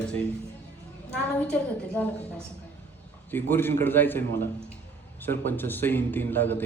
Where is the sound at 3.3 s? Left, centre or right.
Centre.